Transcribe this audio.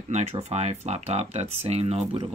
Nitro 5 laptop, that same no bootable.